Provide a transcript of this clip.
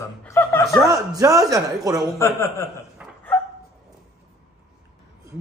じゃあじゃないこれほんまに。